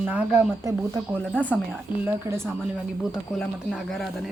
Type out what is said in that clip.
ನಾಗ ಮತ್ತು ಭೂತಕೋಲದ ಸಮಯ. ಎಲ್ಲ ಕಡೆ ಸಾಮಾನ್ಯವಾಗಿ ಭೂತಕೋಲ ಮತ್ತು ನಾಗಾರಾಧನೆ.